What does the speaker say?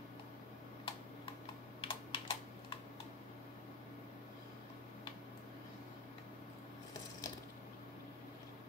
(no speech)